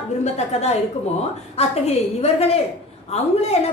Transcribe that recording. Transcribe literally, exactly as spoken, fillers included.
விரும்பத்தக்கதா இருக்குமோ அத்தகைய இவர்களே அவங்களே என்ன.